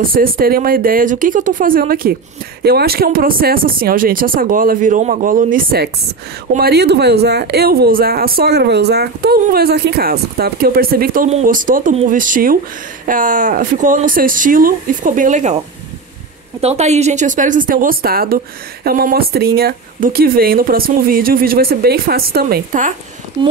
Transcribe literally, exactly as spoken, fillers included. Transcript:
Vocês terem uma ideia de o que que eu tô fazendo aqui. Eu acho que é um processo assim, ó, gente, essa gola virou uma gola unissex. O marido vai usar, eu vou usar, a sogra vai usar, todo mundo vai usar aqui em casa, tá? Porque eu percebi que todo mundo gostou, todo mundo vestiu, ah, ficou no seu estilo e ficou bem legal. Então tá aí, gente, eu espero que vocês tenham gostado. É uma amostrinha do que vem no próximo vídeo. O vídeo vai ser bem fácil também, tá?